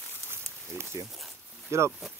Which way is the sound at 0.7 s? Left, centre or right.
Right.